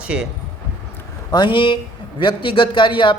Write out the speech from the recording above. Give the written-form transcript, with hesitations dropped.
છે. અહીં વ્યક્તિગત કાર્ય.